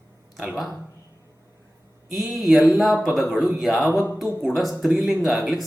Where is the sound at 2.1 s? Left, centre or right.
Centre.